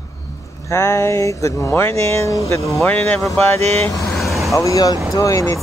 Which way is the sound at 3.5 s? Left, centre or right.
Left.